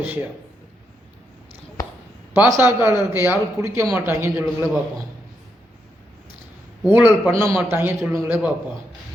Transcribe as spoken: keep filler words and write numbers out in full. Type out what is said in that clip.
விஷயம், பாசகவில் இருக்க யாரும் குடிக்க மாட்டாங்கன்னு சொல்லுங்களேன் பார்ப்போம். ஊழல் பண்ண மாட்டாங்கன்னு சொல்லுங்களேன் பார்ப்போம்.